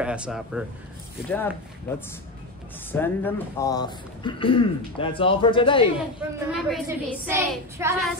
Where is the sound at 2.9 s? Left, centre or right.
Centre.